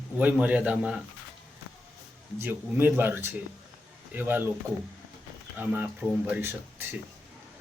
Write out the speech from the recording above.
વય મર્યાદામાં જે ઉમેદવારો છે એવા લોકો આમાં ફોર્મ ભરી શકશે.